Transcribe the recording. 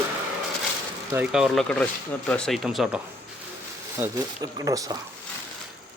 ഈ കവറിലൊക്കെ dress items കേട്ടോ. അത് ഡ്രസ്സാണ്.